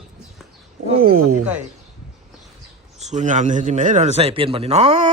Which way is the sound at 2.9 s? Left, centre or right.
Right.